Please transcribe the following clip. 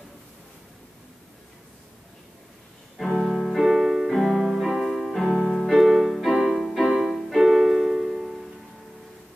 (no speech)